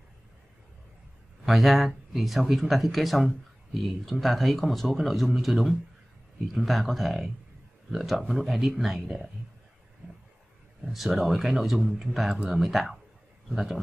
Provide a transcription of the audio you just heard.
Ngoài ra thì sau khi chúng ta thiết kế xong thì chúng ta thấy có một số cái nội dung nó chưa đúng, thì chúng ta có thể lựa chọn cái nút Edit này để sửa đổi cái nội dung chúng ta vừa mới tạo. Chúng ta chọn.